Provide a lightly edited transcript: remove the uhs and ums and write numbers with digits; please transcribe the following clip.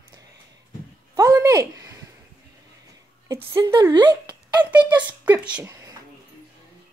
Follow me. It's in the link in the description.